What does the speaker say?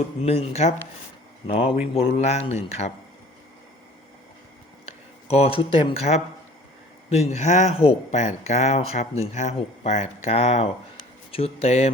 1ครับ เนาะวิ่งบนรุ่นล่าง 1 ครับ ก็ชุดเต็มครับ 15689 ครับ 15689 ชุดเต็ม